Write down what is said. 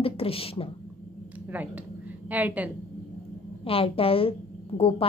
Krishna. Right. Airtel. Airtel, Gopal.